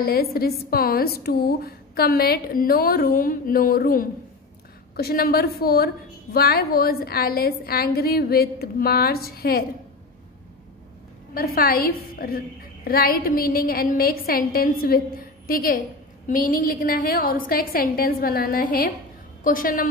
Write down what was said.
Alice response to comment "No room, no room"? Question number 4, why was Alice angry with March Hare? Number 5, write meaning and make sentence with. ठीक है, meaning लिखना है और उसका एक sentence बनाना है। Question number